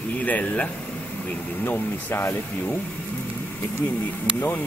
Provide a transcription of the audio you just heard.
Livella, quindi non mi sale più e quindi non